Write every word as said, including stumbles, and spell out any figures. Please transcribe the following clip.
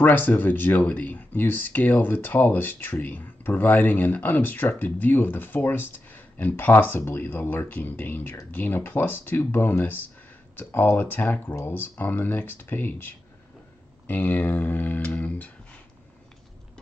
Impressive agility. You scale the tallest tree, providing an unobstructed view of the forest and possibly the lurking danger. Gain a plus two bonus to all attack rolls on the next page. And